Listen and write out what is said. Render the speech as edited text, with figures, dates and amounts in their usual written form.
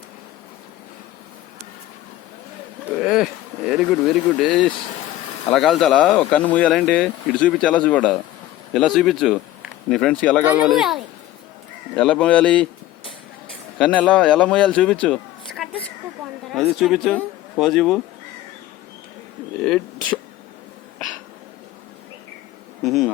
Very good, very good. అలా కాల్చాలా? ఒక కన్ను మూయాలేంటి? ఇటు చూపించు, ఎలా చూపడా? ఇలా చూపించు నీ ఫ్రెండ్స్కి. ఎలా కావాలి? ఎలా మూయాలి కన్ను? ఎలా మూయాలి చూపించు. అది చూపించు, పోజ్ ఇవ్వు.